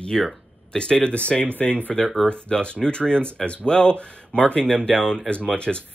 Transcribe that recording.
Year. They stated the same thing for their earth dust nutrients as well, marking them down as much as